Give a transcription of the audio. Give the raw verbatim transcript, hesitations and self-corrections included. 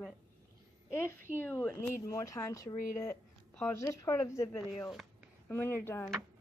If you need more time to read it, pause this part of the video, and when you're done,